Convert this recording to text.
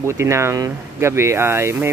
Buti ng gabi ay may